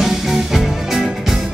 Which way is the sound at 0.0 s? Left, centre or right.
Centre.